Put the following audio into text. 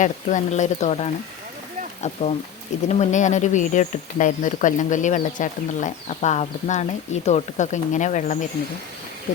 അടുത്ത് തന്നെയുള്ളൊരു തോടാണ്. അപ്പം ഇതിന് മുന്നേ ഞാനൊരു വീഡിയോ ഇട്ടിട്ടുണ്ടായിരുന്നു, ഒരു കൊല്ലംകൊല്ലി വെള്ളച്ചാട്ടം എന്നുള്ള. അപ്പോൾ അവിടെ നിന്നാണ് ഈ തോട്ടിക്കൊക്കെ ഇങ്ങനെ വെള്ളം വരുന്നത്.